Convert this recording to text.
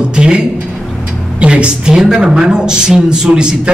Voltee y extienda la mano sin solicitar.